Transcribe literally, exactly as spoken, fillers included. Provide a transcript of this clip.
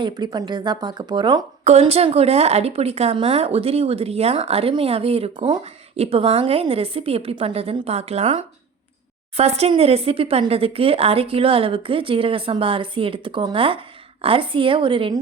எப்படி பண்ணுறது தான் பார்க்க போகிறோம். கொஞ்சம் கூட அடி பிடிக்காமல் உதிரி உதிரியாக அருமையாகவே இருக்கும். இப்போ வாங்க இந்த ரெசிபி எப்படி பண்ணுறதுன்னு பார்க்கலாம். ஃபஸ்ட்டு இந்த ரெசிபி பண்ணுறதுக்கு அரை கிலோ அளவுக்கு ஜீரக சம்பா அரிசி எடுத்துக்கோங்க. அரிசியை ஒரு ரெண்டு